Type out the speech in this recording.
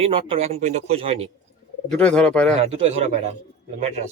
নটটার এখন পর্যন্ত খোঁজ হয়নি। দুটোই ধরা পায়রা। হ্যাঁ, দুটোই ধরা পায়রা, ম্যাড্রাস।